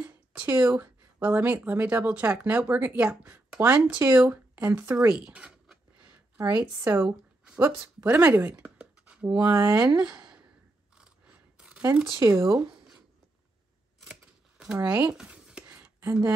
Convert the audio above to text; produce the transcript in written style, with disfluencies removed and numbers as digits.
2, well, let me double check. Nope, we're gonna, yeah, 1, 2, and 3. All right, so, whoops, what am I doing? 1 and 2. All right, and then